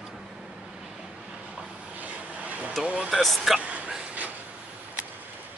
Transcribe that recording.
どうですか。